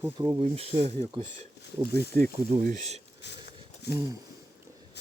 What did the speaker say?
Попробуємо ще якось обійти кудись.